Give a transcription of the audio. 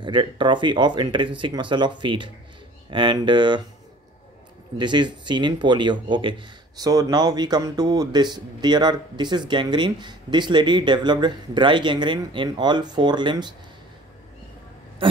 Atrophy of intrinsic muscle of feet, and this is seen in polio. Okay, so now we come to this. This is gangrene. This lady developed dry gangrene in all four limbs.